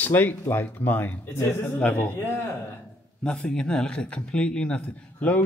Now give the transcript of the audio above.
Slate-like mine. It is, isn't level. It? Yeah. Nothing in there. Look at it, completely nothing. Low.